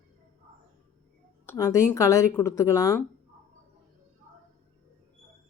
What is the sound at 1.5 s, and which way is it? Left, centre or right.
Speech, centre.